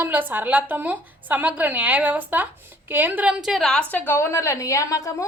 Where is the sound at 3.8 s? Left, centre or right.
Left.